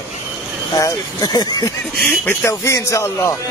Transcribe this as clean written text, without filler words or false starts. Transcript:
بالتوفيق ان شاء الله.